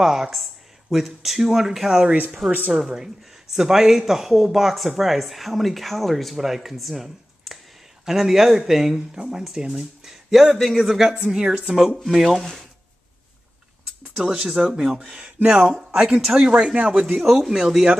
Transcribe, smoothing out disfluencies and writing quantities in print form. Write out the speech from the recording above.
Box with 200 calories per serving. So if I ate the whole box of rice, how many calories would I consume? And then the other thing, don't mind Stanley. The other thing is I've got some here, some oatmeal. It's delicious oatmeal. Now, I can tell you right now with the oatmeal, the other